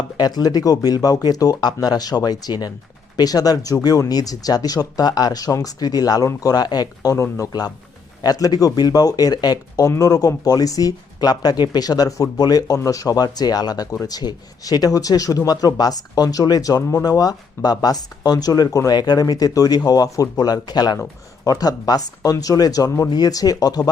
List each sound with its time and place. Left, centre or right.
0.2 s speech: left
7.2 s speech: left
8.2 s speech: left